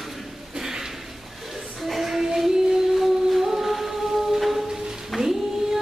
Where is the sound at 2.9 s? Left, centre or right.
Centre.